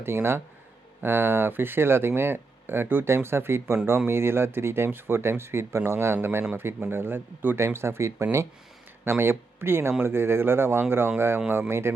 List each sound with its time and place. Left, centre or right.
0.0 s speech: right
11.7 s speech: right